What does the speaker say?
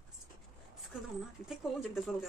Sıkıldım ama ne yapayım. Tek kol olunca bir de zor oluyor.